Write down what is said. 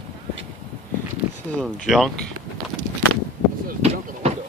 This isn't junk. This is junk in the window.